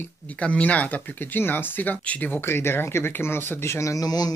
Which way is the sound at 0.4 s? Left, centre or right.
Centre.